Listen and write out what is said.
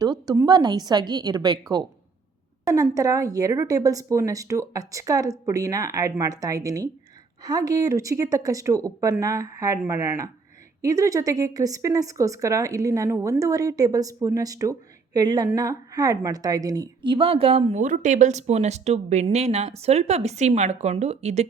ತುಂಬ ನೈಸಾಗಿ ಇರಬೇಕು. ನಂತರ 2 ಟೇಬಲ್ ಸ್ಪೂನಷ್ಟು ಅಚ್ಕಾರದ ಪುಡಿನ ಆ್ಯಡ್ ಮಾಡ್ತಾ ಇದ್ದೀನಿ. ಹಾಗೆ ರುಚಿಗೆ ತಕ್ಕಷ್ಟು ಉಪ್ಪನ್ನು ಆ್ಯಡ್ ಮಾಡೋಣ. ಇದ್ರ ಜೊತೆಗೆ ಕ್ರಿಸ್ಪಿನೆಸ್ಗೋಸ್ಕರ ಇಲ್ಲಿ ನಾನು 1.5 ಟೇಬಲ್ ಸ್ಪೂನಷ್ಟು ಎಳ್ಳನ್ನು ಆ್ಯಡ್ ಮಾಡ್ತಾ ಇದ್ದೀನಿ. ಇವಾಗ 3 ಟೇಬಲ್ ಸ್ಪೂನಷ್ಟು ಬೆಣ್ಣೆನ ಸ್ವಲ್ಪ ಬಿಸಿ ಮಾಡಿಕೊಂಡು ಇದಕ್ಕೆ.